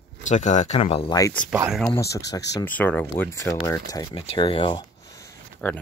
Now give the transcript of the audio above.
It's like a kind of a light spot. It almost looks like some sort of wood filler type material. Or no,